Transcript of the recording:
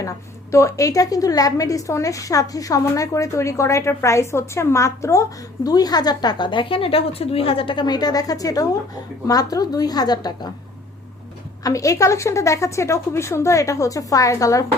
না। তো এইটা কিন্তু ল্যাবমেড স্টোনের সাথে সমন্বয় করে তৈরি করা। এটার প্রাইস হচ্ছে মাত্র 2000 টাকা। দেখেন, এটা হচ্ছে 2000 টাকা। আমি এটা দেখাচ্ছি, এটাও মাত্র 2000 টাকা। আমি এই কালেকশনটা দেখাচ্ছি, এটাও খুবই সুন্দর। এটা হচ্ছে ফায়ার কালার, খুব।